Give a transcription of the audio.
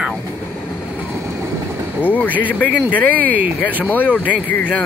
Oh, she's a big one today. Got some oil tankers on.